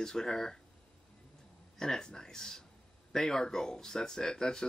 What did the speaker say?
With her. And that's nice. They are goals. That's it. That's